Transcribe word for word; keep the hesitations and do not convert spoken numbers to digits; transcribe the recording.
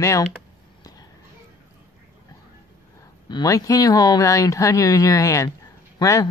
Mail. What can you hold without you touching with your hand? Breath.